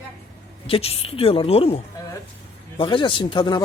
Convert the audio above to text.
Keçi sütü diyorlar, doğru mu? Evet. Bakacağız şimdi tadına.